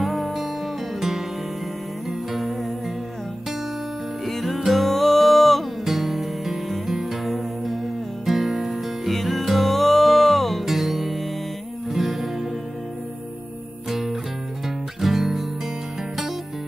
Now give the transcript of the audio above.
All end well. It'll all end well. It'll all end well.